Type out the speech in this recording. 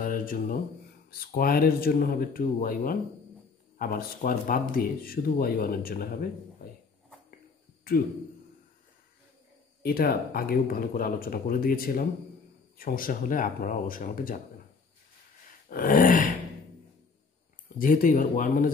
জন্য স্কোয়ারের জন্য হবে 2y1, আবার স্কোয়ার বাদ দিয়ে শুধু ওয়াই ওয়ানের জন্য হবে y2। এটা আগেও ভালো করে আলোচনা করে দিয়েছিলাম, সমস্যা হলে আপনারা অবশ্যই আমাকে জানাবেন। যেহেতু এবার ওয়ান মানে